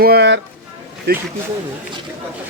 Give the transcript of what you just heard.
वर हे किती?